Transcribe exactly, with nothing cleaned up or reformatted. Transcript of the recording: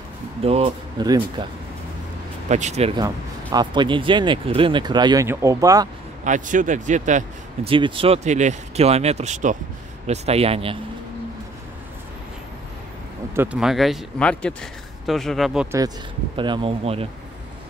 До рынка по четвергам. А в понедельник рынок в районе Оба, отсюда где-то девятьсот или километр сто расстояние. Вот тут магазин, маркет тоже работает прямо у моря.